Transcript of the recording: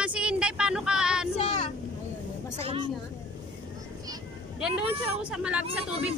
Si Inday, paano ka ano? Basahin mo. Diyan doon siya oh, sa malapit sa tubig.